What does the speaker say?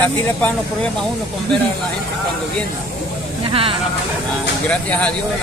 Así le pasan los problemas a uno con ver a la gente cuando viene. Ajá. Gracias a Dios.